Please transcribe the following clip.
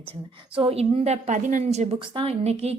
So இந்த 15 books தான் இன்றைக்கி.